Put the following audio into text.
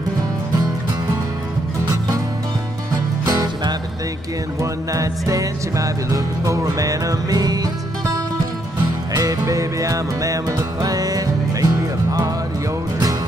She might be thinking one night stand. She might be looking for a man of means. Hey baby, I'm a man with a plan. Make me a part of your dreams.